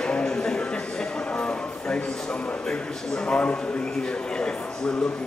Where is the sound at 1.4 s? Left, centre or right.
Left.